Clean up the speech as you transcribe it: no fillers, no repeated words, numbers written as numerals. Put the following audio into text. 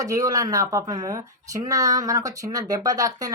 జీవులన్న పాపము మనకు చిన్న దెబ్బ తాకితే.